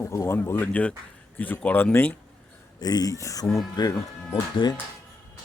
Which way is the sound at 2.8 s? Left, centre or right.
Left.